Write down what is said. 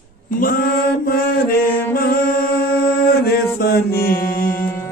Ma ma re ma re sa ni.